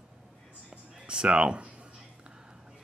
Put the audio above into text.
So.